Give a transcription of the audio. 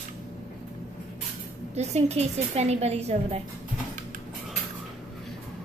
Just in case if anybody's over there.